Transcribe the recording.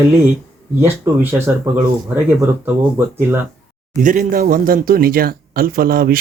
ಅಲ್ಲಿ ಎಷ್ಟು ವಿಷಸರ್ಪಗಳು ಹೊರಗೆ ಬರುತ್ತವೋ ಗೊತ್ತಿಲ್ಲ. ಇದರಿಂದ ಒಂದಂತೂ ನಿಜ, ಅಲ್ಫಲಾ.